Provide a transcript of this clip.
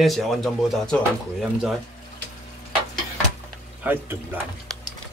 这是完全无咋做工课，你毋知？海赌烂。